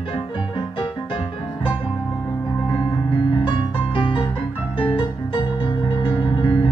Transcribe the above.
(no speech)